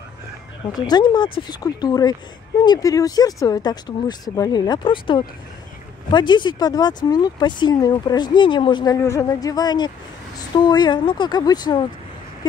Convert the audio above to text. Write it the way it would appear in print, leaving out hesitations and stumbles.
Вот, заниматься физкультурой. Ну, не переусердствовать так, чтобы мышцы болели, а просто вот по 10, по 20 минут посильные упражнения, можно лежа на диване, стоя. Ну, как обычно, вот.